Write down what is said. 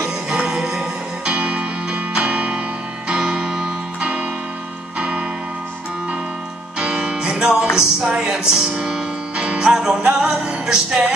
And all the science I don't understand.